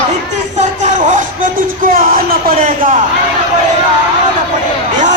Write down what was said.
नीतीश सरकार, होश में तुझको आना पड़ेगा। बिहार।